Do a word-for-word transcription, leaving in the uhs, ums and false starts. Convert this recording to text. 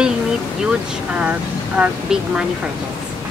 They need huge, uh, uh, big money for this.